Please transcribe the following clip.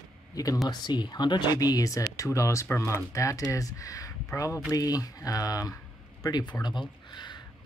You can see 100 GB is at $2 per month. That is probably pretty affordable.